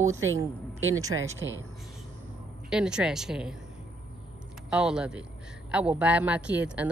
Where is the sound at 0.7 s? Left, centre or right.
Right.